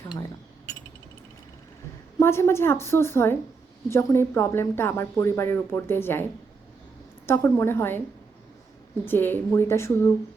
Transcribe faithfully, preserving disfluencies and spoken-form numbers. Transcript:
হয় না। মাঝে মাঝে আফসোস হয় যখন এই প্রবলেমটা আমার পরিবারের উপর দিয়ে যায়, তখন মনে হয় যে মুড়িটা শুধু।